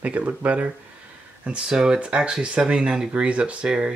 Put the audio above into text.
Make it look better. And so it's actually 79 degrees upstairs.